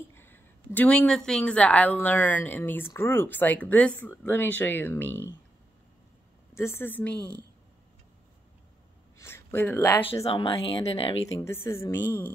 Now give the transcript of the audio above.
Doing the things that I learn in these groups. Like this, let me show you me. This is me. With lashes on my hand and everything. This is me.